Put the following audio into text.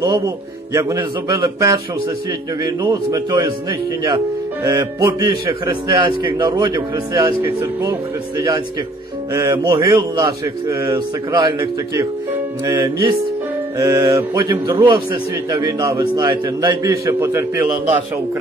Знову, як вони зробили Першу всесвітню війну з метою знищення побільше християнських народів, християнських церков, християнських могил наших сакральних таких місць. Потім Друга всесвітня війна, ви знаєте, найбільше потерпіла наша Україна.